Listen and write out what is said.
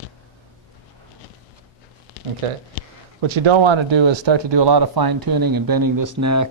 Okay. What you don't want to do is start to do a lot of fine tuning and bending this neck.